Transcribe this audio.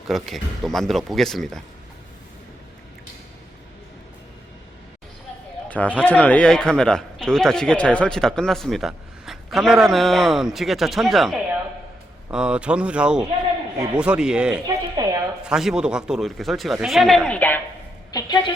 그렇게 또 만들어 보겠습니다. 자, 4채널 AI 카메라 도요타 지게차에 설치 다 끝났습니다. 카메라는 지게차 천장 전후 좌우 이 모서리에 45도 각도로 이렇게 설치가 됐습니다. 위험합니다. 비켜주세요.